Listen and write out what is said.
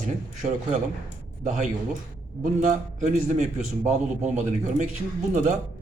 Şöyle koyalım. Daha iyi olur. Bununla ön izleme yapıyorsun, bağlı olup olmadığını görmek için. Bunda da